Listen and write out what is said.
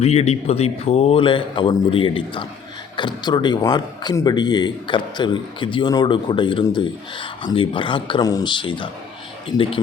முறியடிப்பதைப் போல அவன் முறியடித்தான். கர்த்தருடைய வாக்கின்படியே கர்த்தர் கிதியோனோடு கூட இருந்து அங்கே பராக்கிரமம் செய்தார். இன்றைக்கு.